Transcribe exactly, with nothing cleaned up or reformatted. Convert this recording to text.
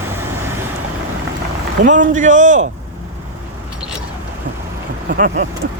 그만 움직여!